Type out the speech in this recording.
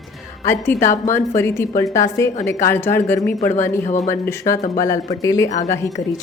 આજથી તાપમાન ફરીથી પલટાશે અને કાળઝાળ ગરમી પડવાની હવામાન નિષ્ણાત અંબાલાલ પટેલે આગાહી કરી છે.